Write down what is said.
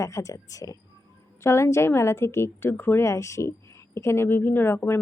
দেখা যাচ্ছে। চলেন যাই মেলা থেকে একটু ঘুরে আসি। এখানে বিভিন্ন রকমের।